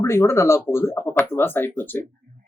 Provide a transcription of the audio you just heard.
கூட நல்லா போகுது. அப்ப 10 மாசம் ஆகி போச்சு.